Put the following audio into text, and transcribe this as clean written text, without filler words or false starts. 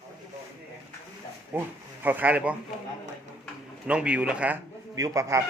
โอ้ เขาขายเลยบ่ น้องบิวนะคะ บิวประภา